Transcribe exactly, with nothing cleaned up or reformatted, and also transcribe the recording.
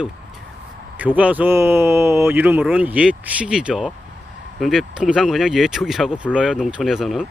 교과서 이름으로는 예취기죠. 그런데 통상 그냥 예초기라고 불러요, 농촌에서는.